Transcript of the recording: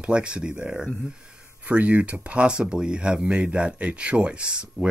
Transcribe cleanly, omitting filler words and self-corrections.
Complexity there for you to possibly have made that a choice.